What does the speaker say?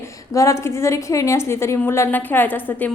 घरात किती जरी खेळणी असली तरी मुलांना खेळायचं असतं ते.